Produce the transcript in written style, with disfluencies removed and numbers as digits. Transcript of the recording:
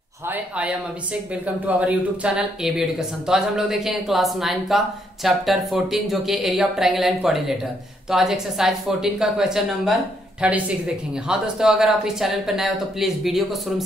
Hi, I am Abhishek, welcome to our YouTube channel AB Education. तो आज हम लोग देखेंगे क्लास 9 का चैप्टर 14 जो कि area of triangle and quadrilateral. तो आज एक्सरसाइज 14 का क्वेश्चन नंबर 36 देखेंगे। हाँ दोस्तों, अगर आप इस चैनल पर नए हो तो प्लीज वीडियो को शुरू।